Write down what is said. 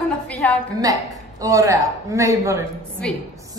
Na filjaka. MAC, L'Oreal, Maybelline. Svi.